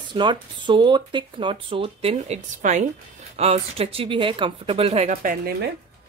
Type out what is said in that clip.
Not so thick, not so thin, it's fine. Stretchy भी है, comfortable रहेगा पहनने में।